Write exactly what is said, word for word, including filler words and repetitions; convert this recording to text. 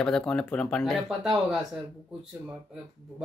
पता कौन है पूनम पांडे? अरे पता होगा सर कुछ।